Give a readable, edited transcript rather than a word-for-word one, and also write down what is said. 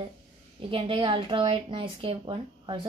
You can take ultra wide Nightscape one also.